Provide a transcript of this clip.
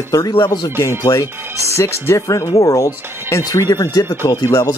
30 levels of gameplay, 6 different worlds, and 3 different difficulty levels.